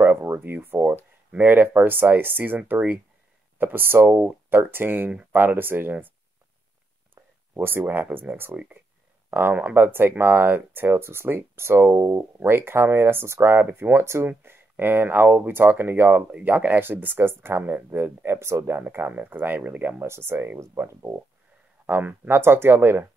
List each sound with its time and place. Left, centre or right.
0.0 s speech: right
7.2 s speech: right
11.9 s speech: right
12.2 s speech: right
13.9 s speech: right
14.2 s speech: right
19.7 s speech: right
20.0 s speech: right
21.8 s speech: right